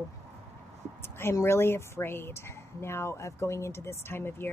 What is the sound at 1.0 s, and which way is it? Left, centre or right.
A woman's voice, left.